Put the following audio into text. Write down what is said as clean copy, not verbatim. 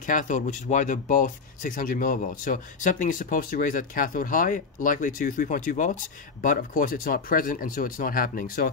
Cathode, which is why they're both 600 millivolts. So something is supposed to raise that cathode high, likely to 3.2 volts, but of course it's not present, and so it's not happening. So